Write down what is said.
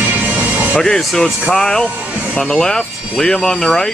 Okay, so it's Kyle on the left, Liam on the right.